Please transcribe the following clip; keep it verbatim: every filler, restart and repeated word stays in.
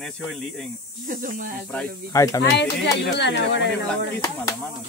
En, en, en spray. Ay, también. Ah, eso te ayuda a la hora de la hora. Blanquísima la mano.